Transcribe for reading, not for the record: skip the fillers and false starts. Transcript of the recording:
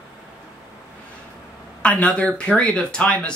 Another period of time has